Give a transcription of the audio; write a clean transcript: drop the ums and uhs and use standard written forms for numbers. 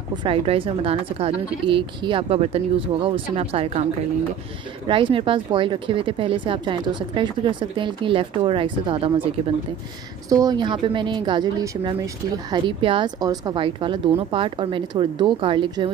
आपको fried rice में बनाना सिखा रही हूँ कि एक ही आपका बर्तन यूज़ होगा और उसी में आप सारे काम कर लेंगे। राइस मेरे पास बॉयल रखे हुए थे पहले से, आप चाहें तो उसे फ्रेश भी कर सकते हैं, लेकिन left over rice से ज़्यादा मज़े के बनते हैं। तो यहाँ पे मैंने गाजर ली, शिमला मिर्च ली, हरी प्याज और उसका वाइट वाला दोनों पार्ट, और मैंने थोड़े दो गार्लिक जो है वो।